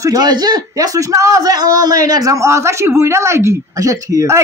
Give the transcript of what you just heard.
کیٛازِ؟ ہے، سُہ چھُنہ آزے آن لاین ایگزام، آز ہا چھُے وٕنۍ لگی۔ اچھا، ٹھیٖک۔